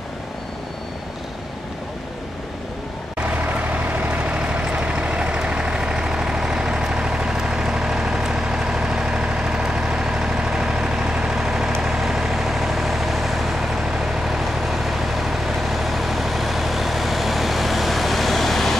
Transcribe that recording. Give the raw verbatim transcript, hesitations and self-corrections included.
(no speech)